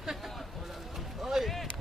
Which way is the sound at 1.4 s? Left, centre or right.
Centre.